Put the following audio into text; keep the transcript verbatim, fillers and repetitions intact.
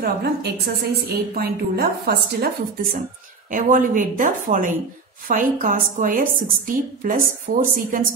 Problem exercise eight point டூல ஃபர்ஸ்ட்ல fifth sum. Evaluate the following: five cos square sixty plus four secant.